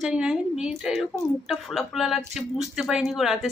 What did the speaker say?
জানি না, মেয়েটা এরকম মুখটা ফোলা ফোলা লাগছে, বুঝতে পারিনি গো রাতে।